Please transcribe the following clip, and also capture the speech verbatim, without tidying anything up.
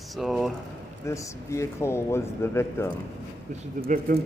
So this vehicle was the victim. This is the victim.